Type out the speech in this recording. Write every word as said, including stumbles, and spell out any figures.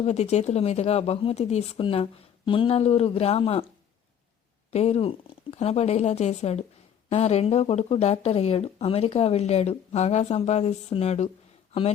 రాష్ట్రపతి చేతుల మీదుగా బహుమతి తీసుకున్న మున్నలూరు గ్రామ పేరు కనపడేలా చేశాడు. నా రెండో కొడుకు డాక్టర్ అయ్యాడు. అమెరికా వెళ్ళాడు. బాగా సంపాదిస్తున్నాడు. అమెరికా.